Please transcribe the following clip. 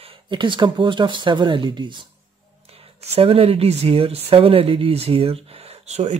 It is composed of 7 LEDs. 7 LEDs here, 7 LEDs here. So it